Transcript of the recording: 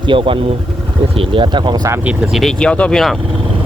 เกี่ยวก่อนหมู่จังสิเหลือแต่ของ3ทิศก็สิได้เกี่ยวตัวพี่น้อง